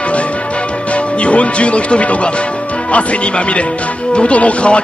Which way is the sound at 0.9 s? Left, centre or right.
Left.